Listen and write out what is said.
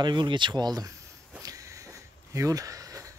Yo'lga chiqib oldim. Yo'l.